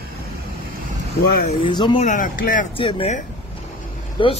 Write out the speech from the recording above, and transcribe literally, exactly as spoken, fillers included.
Ouais, ezomonana clair te, mais.